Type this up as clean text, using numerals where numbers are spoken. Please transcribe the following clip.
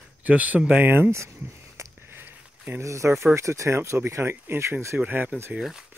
Just some bands. And this is our first attempt, so it'll be kind of interesting to see what happens here.